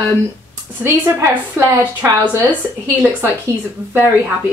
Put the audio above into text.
So these are a pair of flared trousers. He looks like he's very happy.